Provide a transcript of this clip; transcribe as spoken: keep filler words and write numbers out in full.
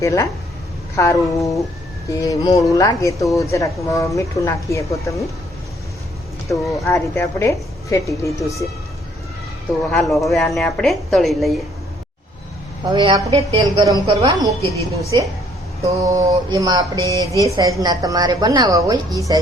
પહેલાં ખારું કે મોળું લાગે તો જરાક મીઠું નાખી શકો તમે. તો આ રીતે આપણે ફેટી લીધું છે. તો હાલો, હવે આને આપણે તળી લઈએ. હવે આપણે તેલ ગરમ કરવા મૂકી દીધું છે. તો એમાં આપણે જે સાઈઝના તમારે બનાવવા હોય એ સાઈઝ.